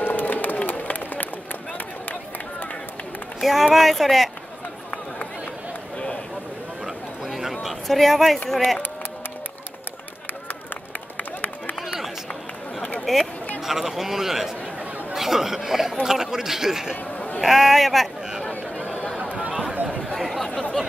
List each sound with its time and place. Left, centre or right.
0.0 s crowd: left
0.6 s run: left
3.3 s speech: centre
7.9 s speech: centre
11.1 s run: left
13.1 s speech: centre
13.6 s a man's voice: centre
19.7 s a sound: right
20.2 s a sound: centre